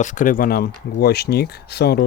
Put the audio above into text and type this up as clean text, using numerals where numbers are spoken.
Skrywa nam głośnik. Są